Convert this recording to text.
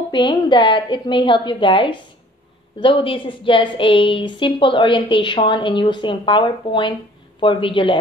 Hoping that it may help you guys, though this is just a simple orientation in using PowerPoint for video.